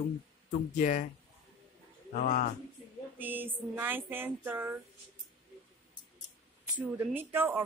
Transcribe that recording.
中间，知道吧？ This nine sensor to the middle of.